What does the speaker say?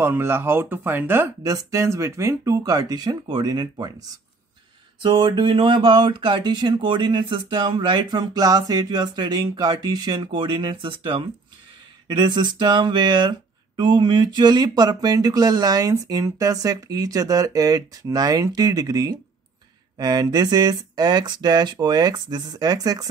Formula how to find the distance between two Cartesian coordinate points. So do you know about Cartesian coordinate system? Right from class 8 you are studying Cartesian coordinate system. It is a system where two mutually perpendicular lines intersect each other at 90 degree, and this is x dash OX, this is x-axis.